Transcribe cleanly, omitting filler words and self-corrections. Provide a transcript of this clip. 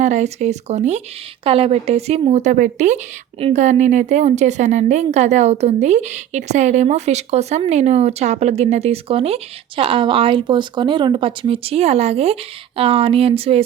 Rice వేసుకొని కలబెట్టేసి మూత పెట్టి ఇంకా నేనైతే ఉంచేసానండి. ఇంకా అదే అవుతుంది. ఇటు సైడ్ ఏమో ఫిష్ కోసం నేను చేపల గిన్నె తీసుకొని ఆయిల్ పోసుకొని 2 పచ్చిమిర్చి అలాగే ఆనియన్స్.